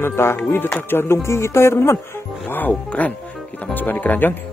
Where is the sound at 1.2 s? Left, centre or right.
Left.